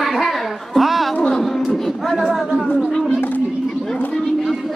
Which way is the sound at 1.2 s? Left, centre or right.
Centre.